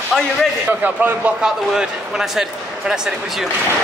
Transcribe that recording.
Are you ready? Okay, I'll probably block out the word when I said it was you.